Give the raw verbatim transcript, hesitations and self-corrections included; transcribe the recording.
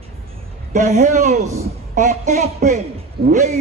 The hills are open. Way.